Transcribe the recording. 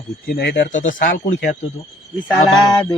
ભૂતથી નહીં ડરતો તો સાલ કોણ ખેંચતું તું? ઈ સાલા.